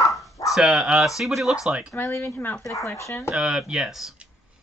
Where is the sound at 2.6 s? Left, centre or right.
Left.